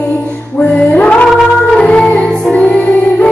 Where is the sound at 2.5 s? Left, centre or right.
Left.